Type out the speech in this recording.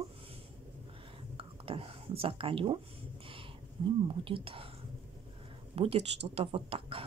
Как-то заколю. И будет что-то вот так.